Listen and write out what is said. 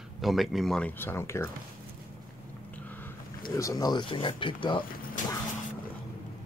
They'll make me money, so I don't care. Here's another thing I picked up.